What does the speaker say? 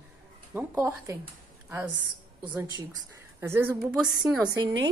Não cortem os antigos. Às vezes o bulbo assim, ó, sem nem